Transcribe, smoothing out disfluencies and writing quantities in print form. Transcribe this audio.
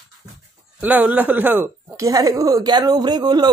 लौ लौ लौ, क्यारेको क्यार्नु उफ्रेको लौ।